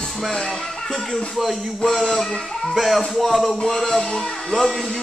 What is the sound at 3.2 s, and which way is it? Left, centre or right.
Music, centre.